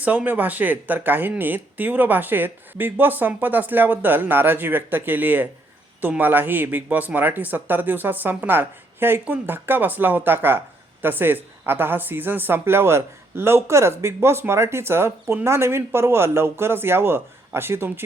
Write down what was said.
सौम्य भाषेत तर काहींनी तीव्र भाषेत बिग बॉस संपत असल्याबद्दल नाराजी व्यक्त केली आहे. तुम्हालाही बिग बॉस मराठी 70 दिवसात संपणार हे ऐकून धक्का बसला होता का? तसेच आता हा सीझन संपल्यावर लवकरच बिग बॉस मराठीचं पुन्हा नवीन पर्व लवकरच यावं अशी तुमची